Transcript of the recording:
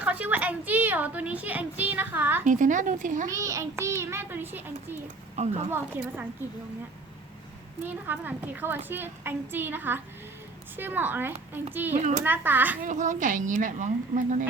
เขาชื่อว่าแองจี้เหรอ ตัวนี้ชื่อแองจี้นะคะ นี่แต่น่าดูสิคะ นี่แองจี้แม่ตัวนี้ชื่อแองจี้ เอาเหรอ เขาบอกเขียนภาษาอังกฤษอยู่ตรงเนี้ย นี่นะคะภาษาอังกฤษเขาบอกชื่อแองจี้นะคะ ชื่อเหมาะไหมแองจี้ดูหน้าตา ไม่รู้เขาต้องแกะอย่างนี้แหละมั้งไม่ต้องได้